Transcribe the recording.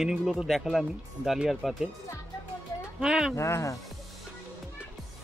মেনুগুলো তো দেখালামই ডালিয়ার পাতে। হ্যাঁ হ্যাঁ হ্যাঁ।